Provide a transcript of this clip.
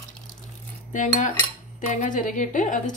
തേങ്ങ ചിരകിയിട്ട് അത്.